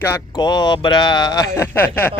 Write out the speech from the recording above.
A cobra!